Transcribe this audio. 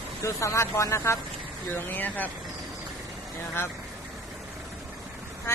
จุดสัมผัสบอลนะครับ อยู่ตรงนี้นะครับ นี่นะครับ